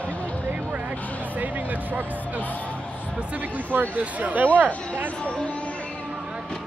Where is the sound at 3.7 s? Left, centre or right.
Right.